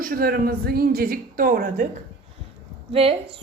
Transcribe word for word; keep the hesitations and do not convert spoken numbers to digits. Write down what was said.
Turşularımızı incecik doğradık ve